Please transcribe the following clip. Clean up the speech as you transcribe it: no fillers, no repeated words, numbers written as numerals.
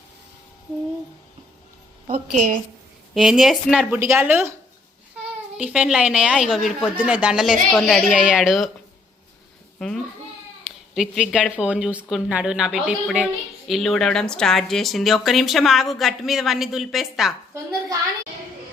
Okay, ఏం చేస్తున్నారు బుడ్డిగాళ్ళు? టిఫిన్లు అయినాయా? ఇగో వీడు పొద్దున్నే దండలు వేసుకొని రెడీ అయ్యాడు. రిత్విక్ గాడు ఫోన్ చూసుకుంటున్నాడు. నా బిడ్డ ఇప్పుడే ఇల్లు ఊడవడం స్టార్ట్ చేసింది. ఒక్క నిమిషం ఆగు, గట్టు మీద అవన్నీ దులిపేస్తా.